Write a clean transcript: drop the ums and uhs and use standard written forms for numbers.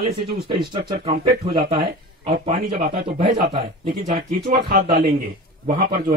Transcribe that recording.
से जो उसका स्ट्रक्चर कॉम्पैक्ट हो जाता है और पानी जब आता है तो बह जाता है। लेकिन जहां केचुआ खाद डालेंगे वहां पर जो।